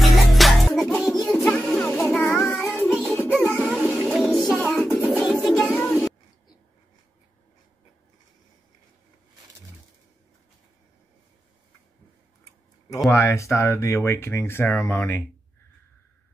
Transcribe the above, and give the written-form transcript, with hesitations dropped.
The pain you drive in the heart of me, the love we share seems to go. Why I started the awakening ceremony.